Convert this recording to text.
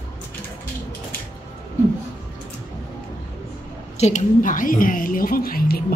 其實近排李友芳系列。